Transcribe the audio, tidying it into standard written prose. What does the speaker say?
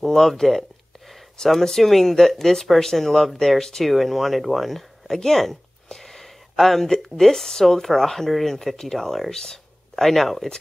Loved it. So I'm assuming that this person loved theirs too and wanted one again. This sold for $150. I know, it's